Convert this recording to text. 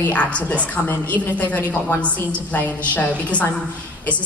Actor that's come in, even if they've only got one scene to play in the show, because it's a